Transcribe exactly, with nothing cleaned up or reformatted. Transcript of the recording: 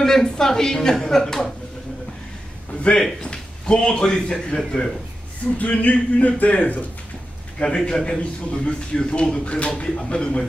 Même farine. J'ai, contre les circulateurs, soutenu une thèse qu'avec la permission de monsieur j'ose présenter à mademoiselle.